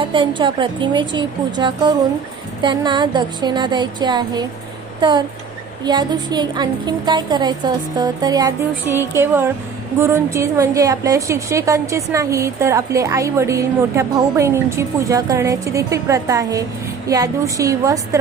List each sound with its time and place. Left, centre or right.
0.0 s a woman's voice: centre
5.9 s a woman's voice: centre